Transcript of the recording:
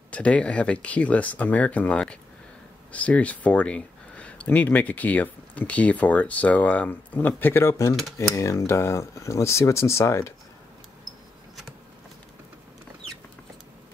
Today I have a keyless American Lock Series 40. I need to make a key for it, so I'm going to pick it open and let's see what's inside.